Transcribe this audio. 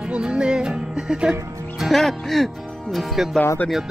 उसके दांत नहीं होते।